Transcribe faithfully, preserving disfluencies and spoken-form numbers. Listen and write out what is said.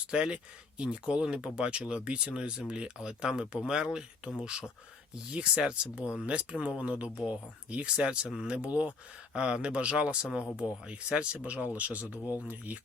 Пустелі і ніколи не побачили обіцяної землі, але там і померли, тому що їх серце було не спрямовано до Бога, їх серце не було, не бажало самого Бога, їх серце бажало лише задоволення їх.